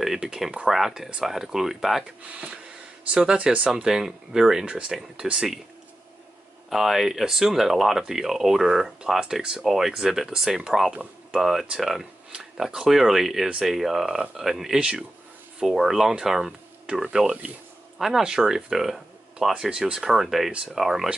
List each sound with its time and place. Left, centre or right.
0.0 s speech: centre
2.2 s speech: right
6.7 s speech: centre
9.6 s speech: centre